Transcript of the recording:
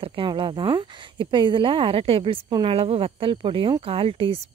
அவ்வளோதான். இப்போ இதில் அரை டேபிள் ஸ்பூன் அளவு வத்தல் பொடியும் 1/4 டீஸ்பூன்.